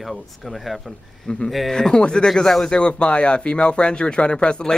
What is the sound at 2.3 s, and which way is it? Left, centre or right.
Speech, centre.